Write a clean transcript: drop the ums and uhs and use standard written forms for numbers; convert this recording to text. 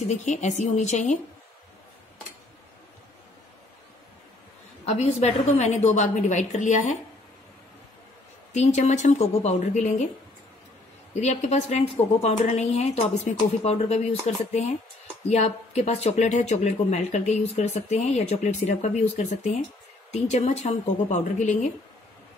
देखिए ऐसी होनी चाहिए। अभी उस बैटर को मैंने दो भाग में डिवाइड कर लिया है। 3 चम्मच हम कोको पाउडर भी लेंगे। यदि आपके पास friends cocoa powder नहीं है तो आप इसमें कॉफ़ी पाउडर का भी यूज़ कर सकते हैं, या आपके पास चॉकलेट है चॉकलेट को मेल्ट करके यूज़ कर सकते हैं, या चॉकलेट सिरप का भी यूज़ कर सकते हैं। 3 चम्मच हम कोको पाउडर की लेंगे।